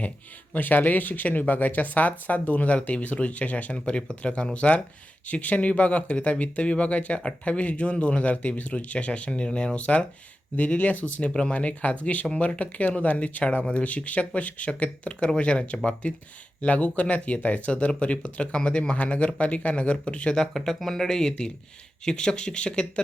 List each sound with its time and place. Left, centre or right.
0.5 s speech: left; by 23.0 s centre